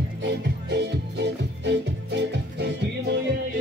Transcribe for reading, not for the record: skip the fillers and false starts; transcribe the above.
Ти моя.